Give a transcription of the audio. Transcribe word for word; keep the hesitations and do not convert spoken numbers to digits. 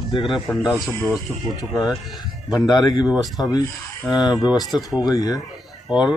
देख रहे हैं पंडाल सब व्यवस्थित हो चुका है, भंडारे की व्यवस्था भी व्यवस्थित हो गई है और।